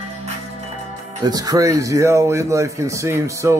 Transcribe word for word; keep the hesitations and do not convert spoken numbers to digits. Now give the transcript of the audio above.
It's crazy how life can seem so